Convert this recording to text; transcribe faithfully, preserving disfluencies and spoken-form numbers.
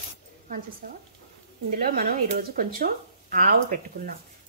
On చేసావా? ఇందులో మనం ఈరోజు కొంచెం ఆవ పెట్టుకుందాం.